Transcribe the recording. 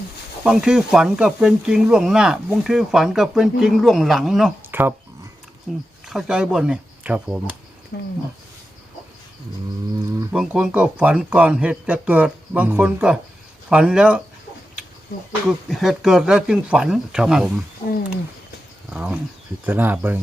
บางทีฝันก็เป็นจริงล่วงหน้า บางทีฝันก็เป็นจริงล่วงหลังเนาะ ครับ เข้าใจบ่เนี่ย ครับผม บางคนก็ฝันก่อนเหตุจะเกิด บางคนก็ฝันแล้ว คือเหตุเกิดแล้วจึงฝัน ครับผม เอาพิจารณาเบิ่ง